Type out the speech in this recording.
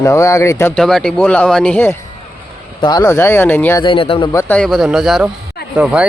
અને હવે આગળ ધબધબાટી બોલાવવાની છે, તો હાલો જાય અને ત્યાં જઈને તમને બતાવીએ બધો નજારો. તો ભાઈ.